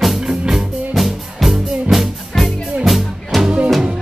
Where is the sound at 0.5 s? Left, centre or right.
Centre.